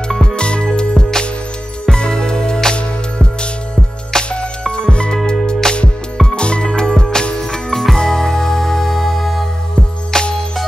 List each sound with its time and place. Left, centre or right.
0.4 s music: left
7.7 s music: centre
10.1 s music: centre